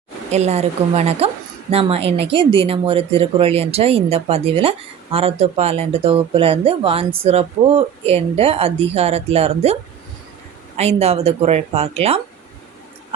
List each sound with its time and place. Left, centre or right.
0.3 s speech: right
10.8 s speech: right